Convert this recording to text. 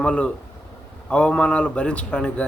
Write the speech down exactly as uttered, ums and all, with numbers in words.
శ్రమలు, అవమానాలు భరించడానికి.